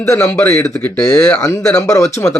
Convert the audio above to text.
இந்த நம்பரை எடுத்துக்கிட்டு அந்த நம்பரை வச்சு மற்ற